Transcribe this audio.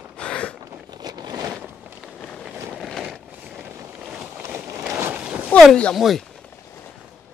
Oi, ya moi.